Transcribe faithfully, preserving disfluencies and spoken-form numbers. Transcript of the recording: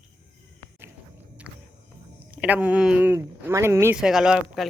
এটা মানে মিস হয়ে গেল। আর।